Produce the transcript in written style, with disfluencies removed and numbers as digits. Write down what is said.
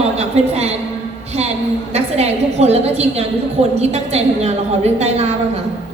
กับแฟนๆแทนนักแสดงทุกคนแล้วก็ทีมงานทุกๆคนที่ตั้งใจทำงานละครเรื่องใต้หล้าบ้างคะ?